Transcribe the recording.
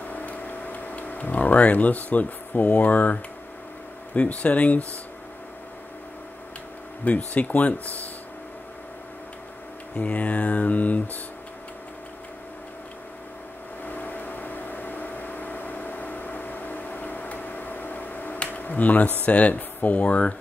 All right, let's look for boot settings, boot sequence, and I'm going to set it for